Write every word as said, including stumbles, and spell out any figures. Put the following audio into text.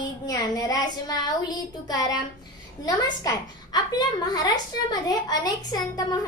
ज्ञानराज माऊली तुकाराम. नमस्कार. आपल्या महाराष्ट्रामध्ये अनेक संत.